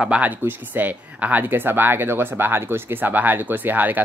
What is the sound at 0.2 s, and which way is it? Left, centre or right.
Speech, right.